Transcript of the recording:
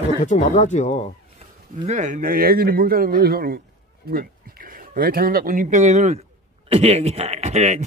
대충 마무리하지요. 네, 내 얘기를 못하는 거예요, 서로. 애창작군 입장에서는 얘기 안 하지.